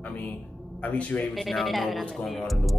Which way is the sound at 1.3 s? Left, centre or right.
Centre.